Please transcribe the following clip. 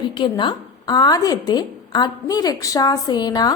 ലഭിക്കുന്ന ആദ്യത്തെ അഗ്നിരക്ഷാസേന.